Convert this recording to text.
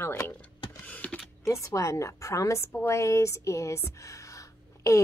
This one, Promise Boys, is a